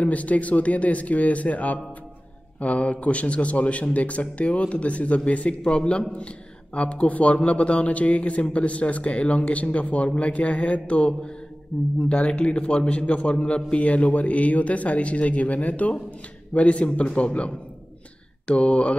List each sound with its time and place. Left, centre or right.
0.0 s a man's voice: left